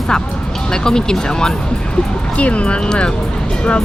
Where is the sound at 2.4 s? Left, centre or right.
Left.